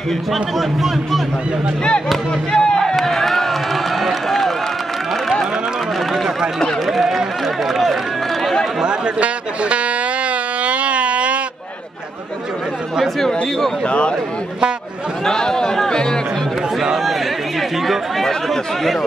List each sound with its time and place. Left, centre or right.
0.3 s speech: centre
2.5 s speech: left
2.8 s a sound: centre
6.9 s speech: centre
8.8 s speech: right
10.6 s a sound: right
13.8 s speech: left
15.2 s speech: centre
17.6 s speech: centre